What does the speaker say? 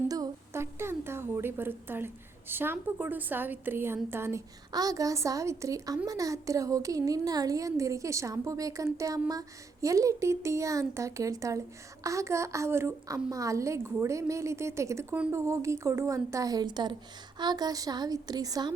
ಒಂದು ತಟ್ಟ ಅಂತ ಓಡಿ ಬರುತ್ತಾಳೆ. ಶಾಂಪು ಕೊಡು ಸಾವಿತ್ರಿ ಅಂತಾನೆ. ಆಗ ಸಾವಿತ್ರಿ ಅಮ್ಮನ ಹತ್ತಿರ ಹೋಗಿ, ನಿನ್ನ ಅಳಿಯಂದಿರಿಗೆ ಶಾಂಪು ಬೇಕಂತೆ ಅಮ್ಮ, ಎಲ್ಲಿಟ್ಟಿದ್ದೀಯಾ ಅಂತ ಕೇಳ್ತಾಳೆ. ಆಗ ಅವರು, ಅಮ್ಮ ಅಲ್ಲೇ ಗೋಡೆ ಮೇಲಿದೆ, ತೆಗೆದುಕೊಂಡು ಹೋಗಿ ಕೊಡು ಅಂತ ಹೇಳ್ತಾರೆ. ಆಗ ಸಾವಿತ್ರಿ.